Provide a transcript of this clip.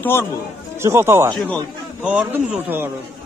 Tovar bu. Чехол tovar. Чехол. Tovardim zo'r tovari.